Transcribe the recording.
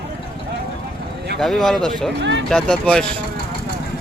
গাভি ভালো দর্শক, 4 দাঁত বয়স।